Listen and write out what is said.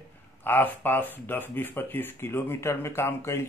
आसपास 10, 20, 25 किलोमीटर में काम कैल।